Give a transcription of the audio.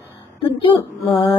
तो जो